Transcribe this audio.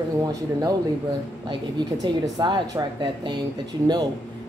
Wants you to know, Libra, like if you continue to sidetrack that thing, that you know.